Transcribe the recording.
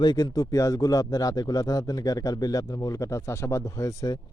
কিন্তু পেঁয়াজগুলো আপনার আতাইকুলা থানাতেন গেরকার বিলে আপনার মূল কাটা চাষাবাদ হয়েছে।